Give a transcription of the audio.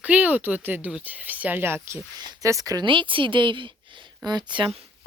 Отут ідуть всілякі. Це з криниці йде. Оця.